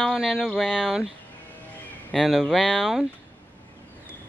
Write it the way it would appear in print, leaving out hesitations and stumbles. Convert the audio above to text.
And around and around.